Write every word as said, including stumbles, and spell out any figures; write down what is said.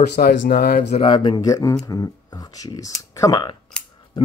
Size knives that I've been getting. Oh, jeez. Come on. The